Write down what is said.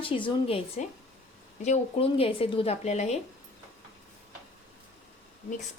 शिजवून घ्यायचे, म्हणजे उकळून घ्यायचे दूध आपल्याला. हे मिक्स.